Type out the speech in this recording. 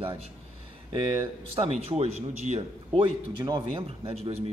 Justamente hoje, no dia 8 de novembro, né, de